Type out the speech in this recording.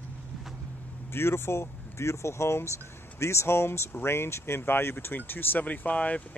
Beautiful, beautiful homes. These homes range in value between $275,000.